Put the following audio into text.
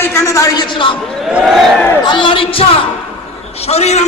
এখানে দাঁড়িয়েছিলাম। আল্লাহর ইচ্ছা শরীর।